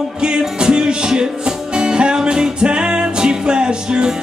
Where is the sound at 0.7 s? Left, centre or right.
Right.